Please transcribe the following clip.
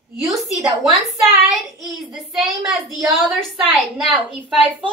You see that one side is the same as the other side. Now, if I fold